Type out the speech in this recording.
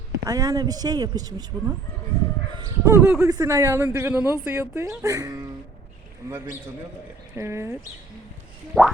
Ayağına bir şey yapışmış bunun. Bak bak bak, senin ayağının dibine nasıl yatıyor. Onlar beni tanıyorlar ya. Evet.